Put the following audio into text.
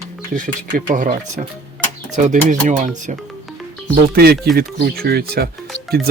Трішечки погратися. Це один із нюансів. Болти, які відкручуються під